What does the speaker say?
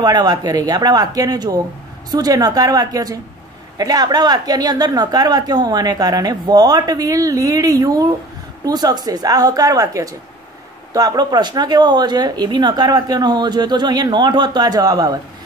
વાળા વાક્ય રહી ગયા. આપણા વાક્યને જુઓ, શું છે? નકાર વાક્ય છે. એટલે આપણા વાક્યની અંદર નકાર વાક્ય હોવાને કારણે "What will lead you to success?" આ હકાર વાક્ય છે. તો આપણો પ્રશ્ન કેવો હોવો જોઈએ? એ બી નકાર વાક્યનો હોવો જોઈએ. તો જો અહીંયા નોટ હોત તો આ જવાબ આવે.